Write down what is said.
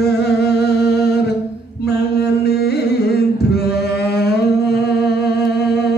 Manganindra.